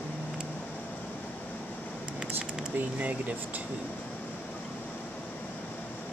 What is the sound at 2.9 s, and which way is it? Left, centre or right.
Speech, right.